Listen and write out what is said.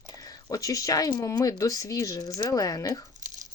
Очищаємо ми до свіжих зелених.